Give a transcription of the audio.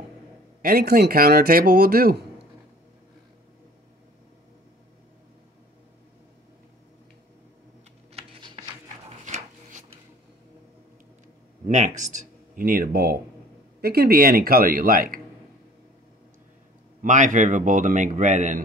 Any clean counter table will do. Next, you need a bowl. It can be any color you like. My favorite bowl to make bread in